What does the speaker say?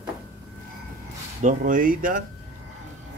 Dos rueditas.